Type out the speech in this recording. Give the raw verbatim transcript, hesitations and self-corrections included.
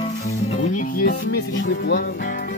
У них есть месячный план.